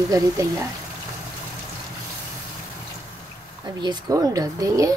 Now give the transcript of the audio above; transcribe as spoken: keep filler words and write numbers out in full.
करी तैयार। अब ये इसको ढक देंगे।